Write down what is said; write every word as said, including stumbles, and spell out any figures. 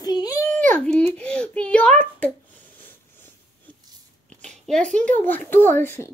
Filhinha, filhota. E assim que eu boto assim.